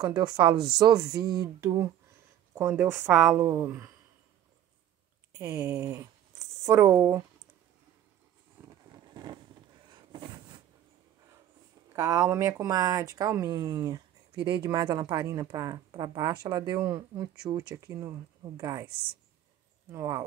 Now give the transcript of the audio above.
Quando eu falo zovido, quando eu falo frô. Calma, minha comadre, calminha. Virei demais a lamparina pra baixo, ela deu um chute aqui no gás, no álcool.